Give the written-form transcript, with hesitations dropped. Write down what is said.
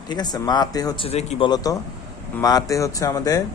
ঠিক আছে? মাতে হচ্ছে যে কি বলতো, মাতে হচ্ছে আমাদের।